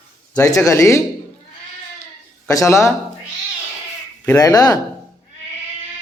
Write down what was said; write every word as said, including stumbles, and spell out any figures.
जायचं खाली? कशाला? फिरायला?